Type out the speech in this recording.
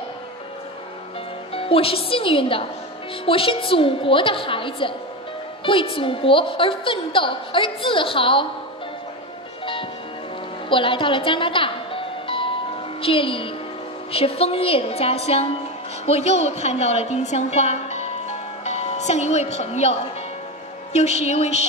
我是幸运的，我是祖国的孩子，为祖国而奋斗而自豪。我来到了加拿大，这里是枫叶的家乡，我又看到了丁香花，像一位朋友，又是一位。